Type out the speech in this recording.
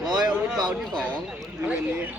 ร้อยอาวุธเบาที่2บริเวณนี้